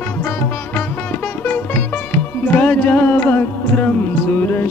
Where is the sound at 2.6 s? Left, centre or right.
Left.